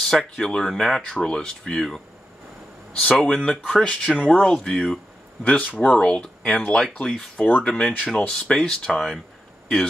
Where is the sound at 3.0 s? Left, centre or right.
Centre.